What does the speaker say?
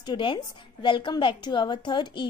Students, welcome back to our third